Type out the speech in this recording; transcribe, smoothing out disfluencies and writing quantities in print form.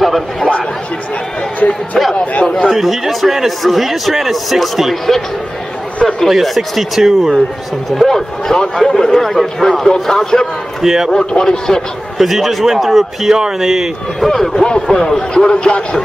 Flat. Dude, he just ran a 60. Like a 62 or something. Fourth, John Tillman, he's from Springfield Township. Yep. 4:26. Because he just went through a PR and they. Third, Wellsboro's Jordan Jackson.